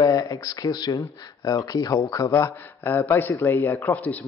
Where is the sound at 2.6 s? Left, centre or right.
Left.